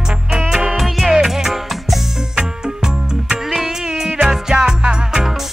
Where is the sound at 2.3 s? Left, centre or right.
Right.